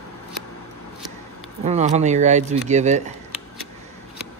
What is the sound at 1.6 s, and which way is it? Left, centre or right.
Speech, centre.